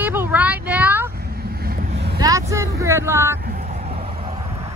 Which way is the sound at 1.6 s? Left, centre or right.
Right.